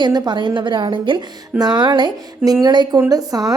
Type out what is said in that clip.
എന്ന് പറയുന്നവരാണെങ്കിൽ നാളെ നിങ്ങളെക്കൊണ്ട്.